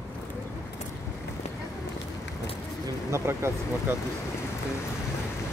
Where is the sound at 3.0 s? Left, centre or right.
Right.